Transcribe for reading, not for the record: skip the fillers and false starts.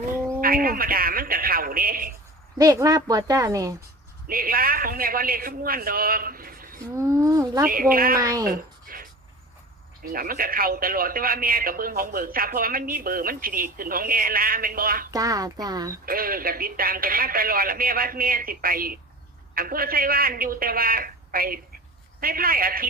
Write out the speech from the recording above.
สายธรรมดามันก็เข้าเด้ เลขลับบ่จ้าเนี่ย เลขลับของแม่ว่าเลขคำนวณดอก อืมรับวงใน น่ะมันก็เข้าตลอดแต่ว่าแม่กับเบิ่งของเบิกทรัพย์เพราะว่ามันมีเบอร์มันสิดีขึ้นของแม่นะแม่นบ่ จ้าจ้า เออก็ติดตามกันมาตลอดแล้วแม่ว่าแม่สิไปอำเภอไชยวานอยู่แต่ว่าไปในภายอาทิตย์